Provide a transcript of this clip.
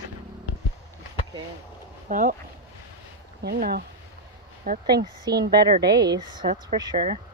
Well, you know, that thing's seen better days, that's for sure.